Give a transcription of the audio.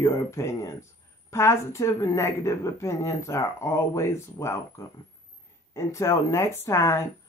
Your opinions. Positive and negative opinions are always welcome. Until next time,